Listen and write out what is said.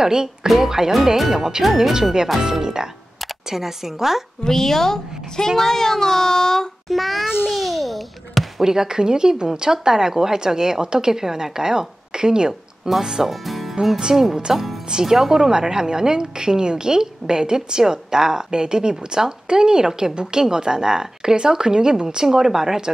특별히 그에 관련된 영어 표현을 준비해봤습니다. 제나쌤과 Real 생활영어. Mommy. 우리가 근육이 뭉쳤다라고 할 적에 어떻게 표현할까요? 근육, muscle. 뭉침이 뭐죠? 직역으로 말을 하면은 근육이 매듭지었다. 매듭이 뭐죠? 끈이 이렇게 묶인 거잖아. 그래서 근육이 뭉친 거를 말을 할 적에